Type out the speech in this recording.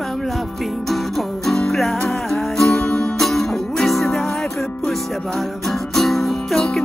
I'm laughing or crying. I wish that I could push the buttons. Talking.